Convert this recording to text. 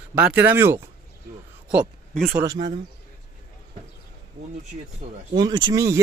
Barter ham yo'q. Yo'q. Xo'p, bugun so'rashmadimi? 13 7 so'rashdi. 13.